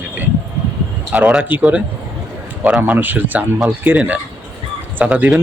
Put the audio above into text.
আর ওরা কি করে? ওরা মানুষের জানমাল কেড়ে নেয়। চাঁদা দিবেন।